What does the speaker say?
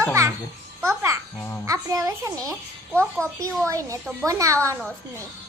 પપ્પા, આપણે હવે છે ને કોકો પીવો હોય ને તો બનાવવાનો જ નહીં.